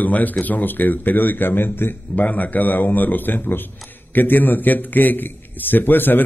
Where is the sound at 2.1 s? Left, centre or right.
Left.